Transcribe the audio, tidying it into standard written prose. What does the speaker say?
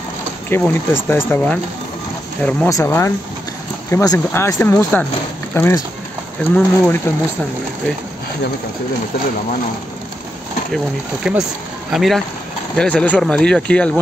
Qué bonita está esta van. Hermosa van. ¿Qué más? Ah, este Mustang. También es muy, muy bonito el Mustang, güey. Ve. Ya me cansé de meterle la mano. Qué bonito. ¿Qué más? Ah, mira. Ya le salió su armadillo aquí al buen.